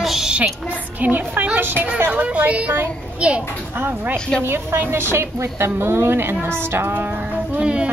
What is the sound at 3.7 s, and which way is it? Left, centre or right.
Speech, right.